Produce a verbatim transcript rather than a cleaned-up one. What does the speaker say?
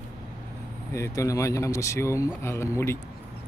Itu namanya Museum Al-Mudi.